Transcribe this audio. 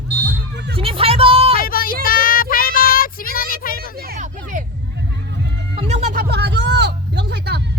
지민 8번. 8번 있다. 8번 지민 언니 8번. 한 명만 파포 가줘. 영서 있다.